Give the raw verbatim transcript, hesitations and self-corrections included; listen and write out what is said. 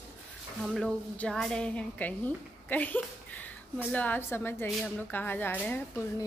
हम लोग जा रहे हैं कहीं कहीं, मतलब आप समझ जाइए हम लोग कहाँ जा रहे हैं। पूर्णिया।